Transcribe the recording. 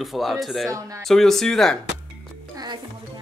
Beautiful out today. So nice. So we will see you then. All right, I can hold the camera.